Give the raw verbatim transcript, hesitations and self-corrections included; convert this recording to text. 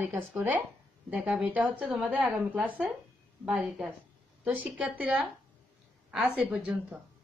কাজ করে দেখাবে। এটা হচ্ছে তোমাদের আগামী ক্লাসের বাড়ির কাজ। তো শিক্ষার্থীরা, আজ এ পর্যন্ত।